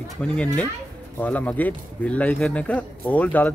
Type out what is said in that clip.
ඉක්මනින් එන්නේ. ඔයාලා මගේ බෙල් අයිකන් එක ඕල් දාලා.